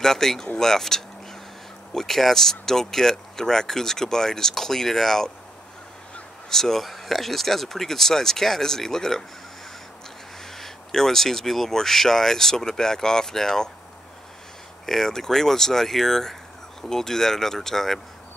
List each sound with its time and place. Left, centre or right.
0.0 s speech: centre
6.5 s speech: centre
10.4 s speech: centre
14.9 s speech: centre